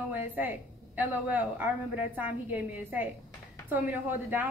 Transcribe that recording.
Where it's at. LOL, I remember that time he gave me his hat. Told me to hold it down.